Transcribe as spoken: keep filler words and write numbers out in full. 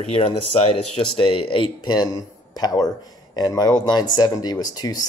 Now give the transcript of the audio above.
Here on this side, it's just a eight pin power, and my old nine seventy was two.